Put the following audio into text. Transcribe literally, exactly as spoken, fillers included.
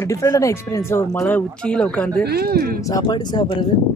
டிஃப்ரெண்டான எக்ஸ்பீரியன்ஸ். ஒரு மலை உச்சியில் உட்காந்து சாப்பாடு சாப்பிட்றது.